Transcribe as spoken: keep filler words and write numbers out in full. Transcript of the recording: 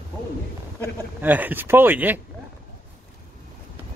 Pulling you. It's pulling you.